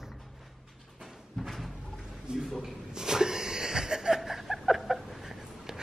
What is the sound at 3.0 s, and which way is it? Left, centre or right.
Wheeze, centre.